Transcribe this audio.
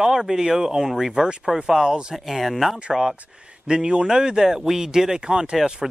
Our video on reverse profiles and Nitrox, then you'll know that we did a contest for